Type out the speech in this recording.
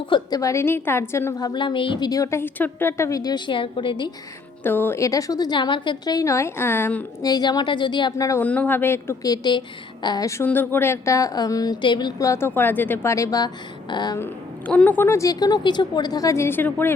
করতে পারিনি, তার জন্য ভাবলাম এই ভিডিওটাই ছোট্ট একটা ভিডিও শেয়ার করে দিই। তো এটা শুধু জামার ক্ষেত্রেই নয়, এই জামাটা যদি আপনারা অন্যভাবে একটু কেটে সুন্দর করে একটা টেবিল ক্লথও করা যেতে পারে, বা অন্য কোনো যে কোনো কিছু পড়ে থাকা জিনিসের উপরে।